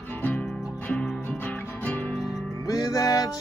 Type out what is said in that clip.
And without